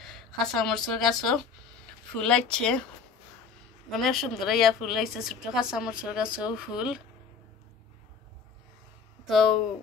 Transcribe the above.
কাঁচা মরচর গাছো ফুল আইছে, অনেক সুন্দর ইয়া ফুল আইছে, ছোট্ট কাঁচা মরচর গাছো ফুল। তো।